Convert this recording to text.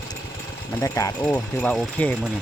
บรรยากาศโอ้ถือว่าโอเคมื้อนี้